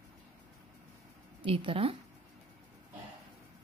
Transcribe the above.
ಈ ಥರ.